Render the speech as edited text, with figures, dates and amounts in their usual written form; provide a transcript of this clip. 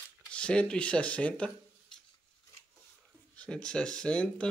160. 160.